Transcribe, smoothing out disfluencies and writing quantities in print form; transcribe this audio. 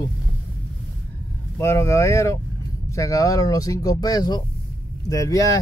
Bueno, caballero, se acabaron los 5 pesos del viaje.